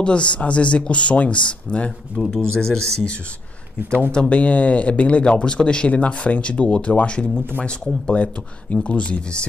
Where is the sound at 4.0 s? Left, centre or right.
Left.